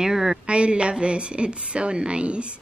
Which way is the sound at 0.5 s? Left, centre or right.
Right.